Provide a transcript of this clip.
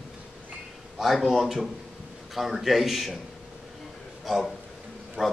I belong to a congregation of